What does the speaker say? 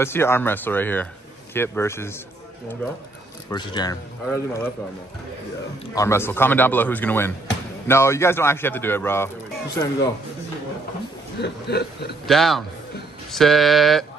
Let's see your arm wrestle right here. Kip versus You wanna go? Versus Jaren. I gotta do my left arm though. Yeah. Arm wrestle. Comment down below who's gonna win. No, you guys don't actually have to do it, bro. You saying go. Down. Sit.